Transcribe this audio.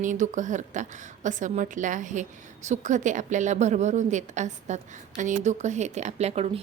आणि दुःखहर्ता असं म्हटलं आहे. सुख ते आपल्याला भरभरून देत असतात आणि दुःख हे ते आपल्याकडून.